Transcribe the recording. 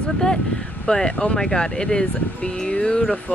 With it, but oh my god, it is beautiful.